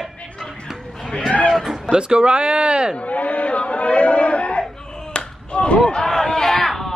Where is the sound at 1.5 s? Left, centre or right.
Centre.